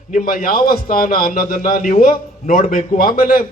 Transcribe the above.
ನಿಮ್ಮ ಯಾವ ಸ್ಥಾನ ಅನ್ನೋದನ್ನ ನೀವು ನೋಡಬೇಕು. ಆಮೇಲೆ.